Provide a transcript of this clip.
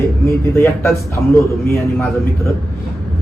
मी तिथं एकटाच थांबलो होतो, मी आणि माझा मित्र.